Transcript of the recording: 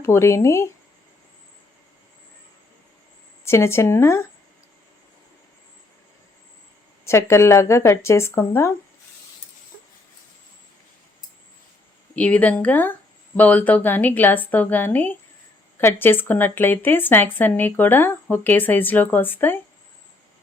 పూరీని చిన్న చిన్న చెక్కల్లాగా కట్ చేసుకుందాం. ఈ విధంగా బౌల్తో కానీ గ్లాస్తో కానీ కట్ చేసుకున్నట్లయితే స్నాక్స్ అన్నీ కూడా ఒకే సైజులోకి వస్తాయి.